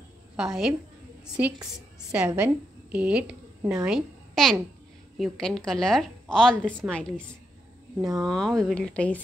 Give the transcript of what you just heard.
5, 6, 7, 8, 9, 10. You can color all the smileys. Now we will trace.